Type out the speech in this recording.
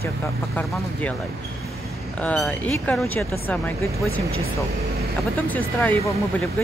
По карману делай. И, короче, это самое, говорит, 8 часов. А потом сестра его, мы были в